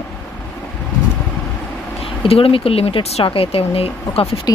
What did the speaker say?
ఇది కూడా మీకు లిమిటెడ్ స్టాక్ అయితే ఉంది. ఒక 15.